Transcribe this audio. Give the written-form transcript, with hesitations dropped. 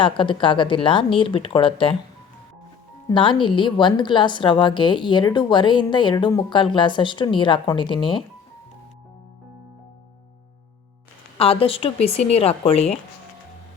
ಹಾಕೋದಕ್ಕಾಗೋದಿಲ್ಲ, ನೀರು ಬಿಟ್ಕೊಳ್ಳುತ್ತೆ. ನಾನಿಲ್ಲಿ 1 ಗ್ಲಾಸ್ ರವಾಗೆ 2.5ರಿಂದ 2.75 ಗ್ಲಾಸಷ್ಟು ನೀರು ಹಾಕ್ಕೊಂಡಿದ್ದೀನಿ. ಆದಷ್ಟು ಬಿಸಿ ನೀರು ಹಾಕ್ಕೊಳ್ಳಿ.